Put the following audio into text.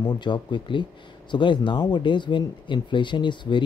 Remote job quickly. So guys, nowadays when inflation is very